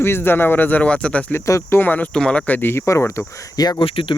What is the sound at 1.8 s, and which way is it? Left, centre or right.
Speech, left.